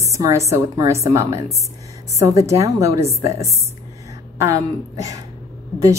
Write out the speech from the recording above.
Marissa with Marissa Moments. So the download is this. The